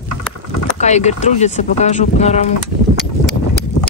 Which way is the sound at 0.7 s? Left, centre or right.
Centre.